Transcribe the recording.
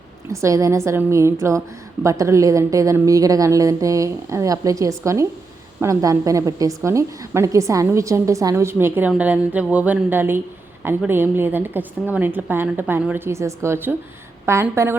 So ఏదైనా సరే మీ ఇంట్లో బటర్ లేదంటే ఏదైనా మీగడ కానీ లేదంటే అది అప్లై చేసుకొని మనం దానిపైన పెట్టేసుకొని, మనకి శాండ్విచ్ అంటే శాండ్విచ్ మేకరే ఉండాలి అంటే ఓవెన్ ఉండాలి అని కూడా ఏం లేదండి. ఖచ్చితంగా మన ఇంట్లో ప్యాన్ ఉంటే ప్యాన్ కూడా చేసేసుకోవచ్చు. ప్యాన్ పైన.